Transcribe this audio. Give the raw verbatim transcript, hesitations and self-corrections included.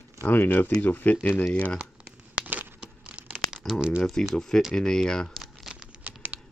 I don't even know if these will fit in a, uh, I don't even know if these will fit in a, uh,